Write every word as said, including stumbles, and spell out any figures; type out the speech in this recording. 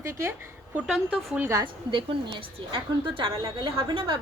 থেকে ফুটন্ত ফুল গাছ দেখুন নিয়ে এসেছি। এখন তো চারা লাগালে হবে না বা।